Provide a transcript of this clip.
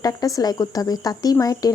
একটা সেলাই করতে হবে, তাতেই মায়ের।